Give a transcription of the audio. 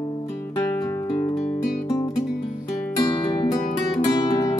(no speech)